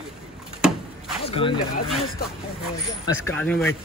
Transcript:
इसका आदमी बैठ।